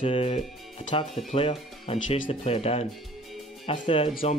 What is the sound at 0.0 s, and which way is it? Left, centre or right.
Speech, left.